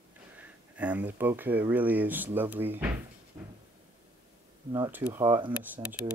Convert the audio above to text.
And the bokeh really is lovely. Not too hot in the center.